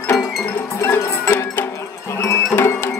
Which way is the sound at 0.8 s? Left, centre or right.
Left.